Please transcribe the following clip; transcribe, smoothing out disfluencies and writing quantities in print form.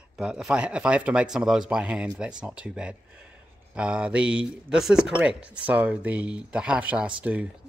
But if I have to make some of those by hand, that's not too bad. This is correct. So the halfshafts do